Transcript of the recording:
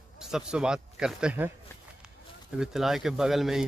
सबसे बात करते हैं। अभी तालाब के बगल में ही।